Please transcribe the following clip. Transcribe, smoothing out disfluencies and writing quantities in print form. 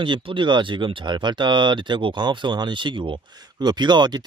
뿌리가 지금 잘 발달이 되고 광합성을 하는 시기고, 그리고 비가 왔기